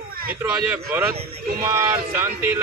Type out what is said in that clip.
મિત્રો, આજે ભરતકુમાર શાંતિ.